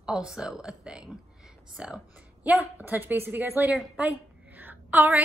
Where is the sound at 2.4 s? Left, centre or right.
Right.